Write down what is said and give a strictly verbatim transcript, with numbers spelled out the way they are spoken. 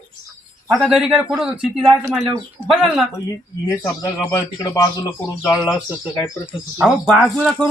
आता घरी घरी कुठं शेती जायचं म्हणल्यावर बदलणार. मग हे हे समजा गबाळ तिकडे बाजूला करून जाळलं असतं तर काय प्रश्न सुटला? अहो, बाजूला करून.